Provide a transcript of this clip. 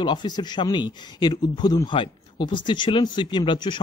অফিসের সামনেই এর উদ্বোধন হয়। উপস্থিত ছিলেন সিপিএম রাজ্য।